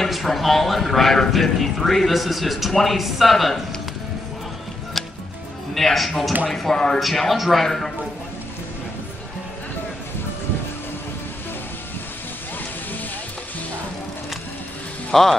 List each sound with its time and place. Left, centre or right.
0.1 s a man's voice: centre
5.8 s a man's voice: centre
6.5 s a man's voice: centre
7.0 s a man's voice: centre
7.6 s a man's voice: centre
15.1 s a man's voice: centre